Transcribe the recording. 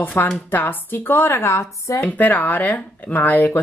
Fantastico ragazze, temperare, ma è